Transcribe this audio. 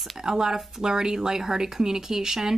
A lot of flirty, lighthearted communication.